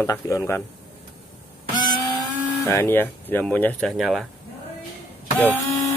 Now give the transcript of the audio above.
Kontak di on kan. Nah ini ya, dinamonya sudah nyala. Yo.